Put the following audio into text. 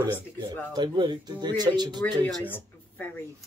Brilliant. Yeah. As well. They really, the attention to detail. Is very.